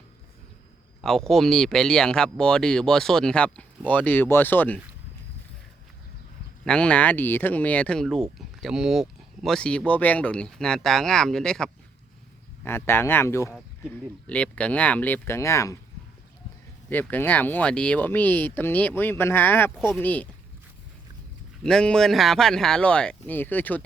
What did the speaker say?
เอาโคมนี่ไปเลี้ยงครับ บ่ดื้อบ่ซนครับ บ่ดื้อบ่ซน หนังหนาดีทั้งแม่ทั้งลูก จมูกบ่สีกบ่แหว่งดอกนี่ หน้าตางามอยู่เด้ครับ หน้าตางามอยู่ จิ้มลิ้ม เล็บก็งาม เล็บก็งาม เล็บก็งาม งัวดี บ่มีตำหนิ บ่มีปัญหาครับ โคมนี่ 15,500 นี่คือชุด